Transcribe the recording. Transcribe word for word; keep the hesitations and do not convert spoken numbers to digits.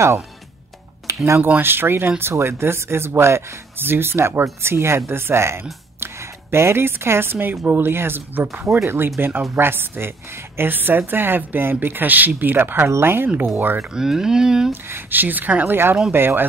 Now going straight into it, this is what Zeus Network T had to say. Baddies castmate Rollie has reportedly been arrested. It's said to have been because she beat up her landlord. Mm-hmm. She's currently out on bail as